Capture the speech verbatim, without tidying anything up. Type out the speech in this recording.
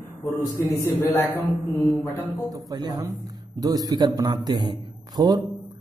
और उसके नीचे bell icon button को। तो पहले हम दो स्पीकर बनाते हैं, फोर।